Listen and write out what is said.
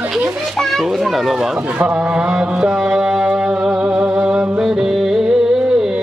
शोर नहीं डालो आवाज। आका मेरे।